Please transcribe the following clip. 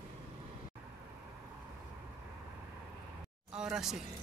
Ahora sí.